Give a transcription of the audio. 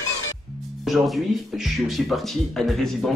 Aujourd'hui, je suis aussi parti à une résidence.